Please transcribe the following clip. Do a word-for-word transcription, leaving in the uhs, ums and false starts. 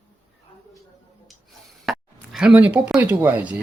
할머니 뽀뽀해주고 와야지.